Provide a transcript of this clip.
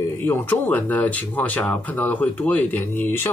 用中文的情况下碰到的会多一点。你像。